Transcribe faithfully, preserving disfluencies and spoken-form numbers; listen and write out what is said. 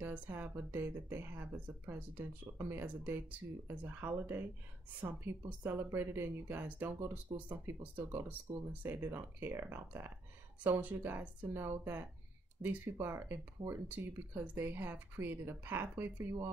Does have a day that they have as a presidential, I mean, as a day to, as a holiday. Some people celebrate it and you guys don't go to school. Some people still go to school and say they don't care about that. So I want you guys to know that these people are important to you because they have created a pathway for you all.